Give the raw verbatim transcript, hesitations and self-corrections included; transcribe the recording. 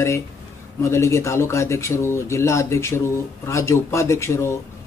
ಮೊದಲಿಗೆ ತಾಲೂಕಾ ಅಧ್ಯಕ್ಷರು, ಜಿಲ್ಲಾ ಅಧ್ಯಕ್ಷರು, ರಾಜ್ಯ ಉಪಾಧ್ಯಕ್ಷರು.